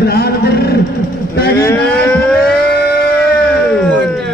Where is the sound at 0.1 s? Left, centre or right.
Left.